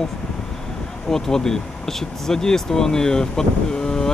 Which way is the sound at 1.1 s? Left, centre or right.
Centre.